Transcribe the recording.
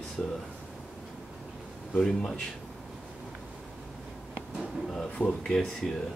It's very much full of gas here.